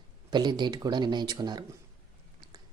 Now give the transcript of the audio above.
పెళ్లి డేట్ కూడా నిర్ణయించుకున్నారు.